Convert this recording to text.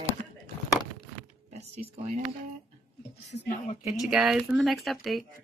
Bestie's going at it. This is not working. Get you guys in the next update.